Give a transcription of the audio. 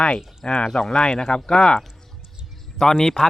ร่ 2 ไร่นะครับ ก็ ตอนนี้พัก